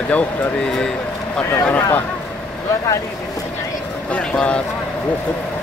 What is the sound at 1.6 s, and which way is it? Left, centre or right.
Speech, left.